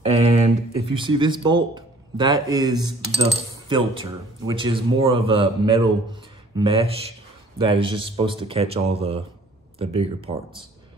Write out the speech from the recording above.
And if you see this bolt, that is the filter, which is more of a metal mesh that is just supposed to catch all the bigger parts.